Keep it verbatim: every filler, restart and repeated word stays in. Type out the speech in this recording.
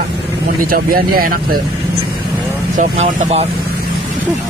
Mun dicobian ya enak tuh. Sok naon tebak.